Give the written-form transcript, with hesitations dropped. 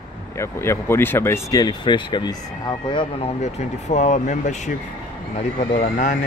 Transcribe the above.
Ya kukodisha baiskeli fresh kabisa. Kwa hiyo hapa nakwambia 24 hour membership unalipa $8.